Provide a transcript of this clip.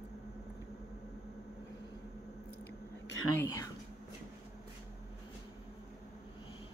Okay.